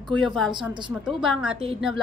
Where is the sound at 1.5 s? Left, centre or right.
Right.